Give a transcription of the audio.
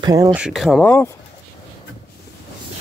Panel should come off.